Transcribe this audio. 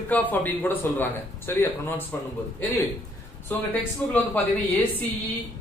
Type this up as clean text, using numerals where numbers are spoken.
கிர்காஃப் அப்படின்னு கூட சொல்றாங்க, சரியா, ப்ரொனவுன்ஸ் பண்ணும்போது. எனிவே, சோ உங்க டெக்ஸ்ட் புக்ல வந்து பாத்தீங்கன்னா ஏசிஇ.